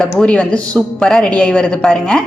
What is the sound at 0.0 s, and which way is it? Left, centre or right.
A woman's voice, centre.